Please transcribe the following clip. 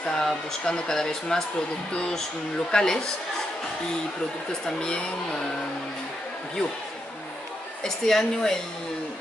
Está buscando cada vez más productos locales y productos también bio. Este año el